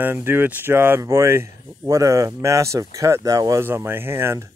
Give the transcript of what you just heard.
And do its job. Boy, what a massive cut that was on my hand.